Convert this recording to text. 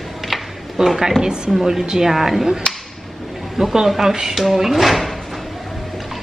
Vou colocar aqui esse molho de alho. Vou colocar o shoyu.